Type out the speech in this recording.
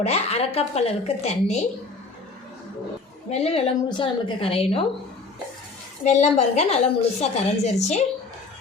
அரை கப் அளவுக்கு தண்ணி. வெல்லம் நல்லா முழுசாக நம்மளுக்கு கரையணும். வெல்லம் பாருங்க, நல்லா முழுசாக கரைஞ்சிருச்சு.